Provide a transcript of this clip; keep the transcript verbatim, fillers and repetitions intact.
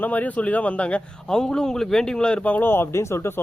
மாதிரியே சொல்லி தான் வந்தாங்க, அவங்களும் உங்களுக்கு வேண்டியவங்களா இருப்பாங்களோ அப்படின்னு சொல்லிட்டு.